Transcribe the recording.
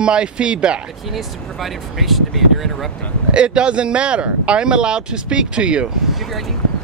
My feedback. But he needs to provide information to me and you're interrupting. It doesn't matter. I'm allowed to speak to you. Do you have your ID?